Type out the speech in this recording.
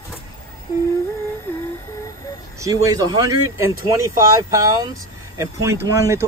She weighs 125 pounds and 0.1 little